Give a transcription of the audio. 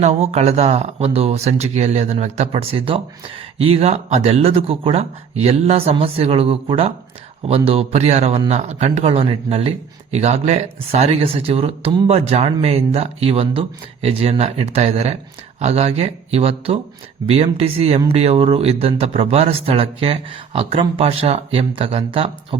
ನಾವು ಕಳೆದ ಒಂದು ಸಂಚಿಕೆಯಲ್ಲಿ ಅದನ್ನು ವ್ಯಕ್ತಪಡಿಸಿದ್ದು. ಈಗ ಅದೆಲ್ಲದಕ್ಕೂ ಕೂಡ, ಎಲ್ಲ ಸಮಸ್ಯೆಗಳಿಗೂ ಕೂಡ ಒಂದು ಪರಿಹಾರವನ್ನು ಕಂಡುಕೊಳ್ಳುವ ನಿಟ್ಟಿನಲ್ಲಿ ಈಗಾಗಲೇ ಸಾರಿಗೆ ಸಚಿವರು ತುಂಬ ಜಾಣ್ಮೆಯಿಂದ ಈ ಒಂದು ಹೆಜ್ಜೆಯನ್ನು ಇಡ್ತಾ ಇದ್ದಾರೆ. ಹಾಗಾಗಿ ಇವತ್ತು BMTC MD ಅವರು ಇದ್ದಂಥ ಪ್ರಭಾರ ಸ್ಥಳಕ್ಕೆ ಅಕ್ರಮ್ ಪಾಷಾ ಎಂಬತಕ್ಕಂಥ.